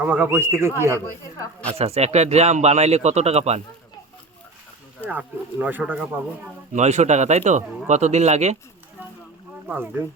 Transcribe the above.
আমাকে বসে থেকে কি হবে? আচ্ছা আচ্ছা, একটা ড্রাম বানাইলে কত টাকা পান? 800-900 টাকা পাবো। 900 টাকা, তাই তো? কতদিন লাগে? 5 দিন।